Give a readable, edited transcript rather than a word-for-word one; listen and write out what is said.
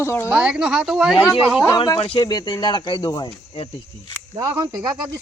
Bike નો હાથ હોય. હેજી veggie તમને પડશે 2-3 દાડા કહી દો ભાઈ એટીથી. દવાખાને ભેગા કરી.